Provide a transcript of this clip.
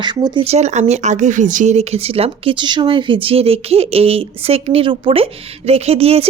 বাসমতি চাল আমি আগে ভিজিয়ে রেখেছিলাম, কিছু সময় ভিজিয়ে রেখে এই সেকনির উপরে রেখে দিয়েছি।